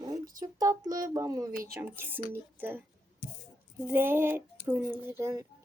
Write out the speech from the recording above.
Çok tatlı. Ben bunu vereceğim kesinlikle. Ve bunların